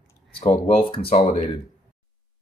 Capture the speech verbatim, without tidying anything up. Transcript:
It's called Wealth Consolidated.